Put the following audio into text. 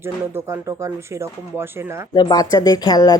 জন্য দোকান টোকান সেরকম বসে না। বাচ্চাদের খেলনা।